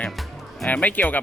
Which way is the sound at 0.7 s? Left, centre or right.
Left.